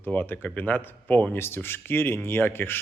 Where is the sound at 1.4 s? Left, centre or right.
Left.